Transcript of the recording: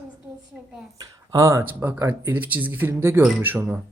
Çizgisi de. Aa bak Elif çizgi filmde görmüş onu.